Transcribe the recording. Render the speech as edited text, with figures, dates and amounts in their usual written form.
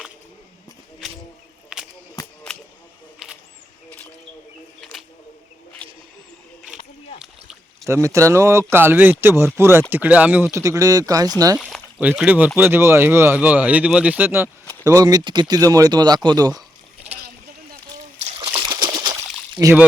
तर मित्रांनो, कालवे इथे भरपूर आहेत. तिकडे आम्ही होतो तिकडे काहीच नाही, पण इकडे भरपूर आहेत. हे बघा, हे बघा, हे बघा, हे तुम्हाला दिसत ना? हे बघ, मी किती जमळ आहे तुम्हाला दाखवतो. हे बघ.